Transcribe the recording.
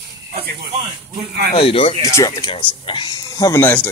Okay, fine. How you doing? Get you out the camera. Have a nice day.